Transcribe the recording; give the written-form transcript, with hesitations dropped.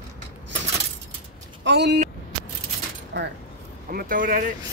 Oh no! Alright, I'm gonna throw it at it.